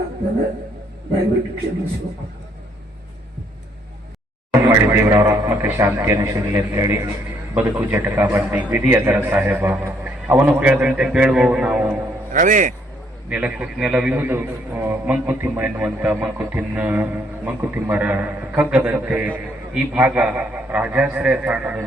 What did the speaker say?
ಆಗ್ತದೆ, ದಯವಿಟ್ಟು ಕ್ಷಮಿಸಬೇಕು. ಮಾಡಿ ದೇವರ ಅವರ ಆತ್ಮಕ್ಕೆ ಶಾಂತಿಯನ್ನು ಸಿಗಲಿ ಅಂತೇಳಿ. ಬದುಕು ಜಟಕ ಬಂಡಿ, ವಿಧಿ ಅದರ ಸಾಹೇಬ, ಅವನು ಕೇಳದಂತೆ ಪೇಳುವವು ನಾವು. ರವಿ. ನೆಲವಿರುವುದು ಮಂಕುತಿಮ್ಮ ಎನ್ನುವಂಥ ಮಂಕುತಿಮ್ಮರ ಕಗ್ಗದಂತೆ ಈ ಭಾಗ ರಾಜಾಶ್ರಯ ತಾಣದ.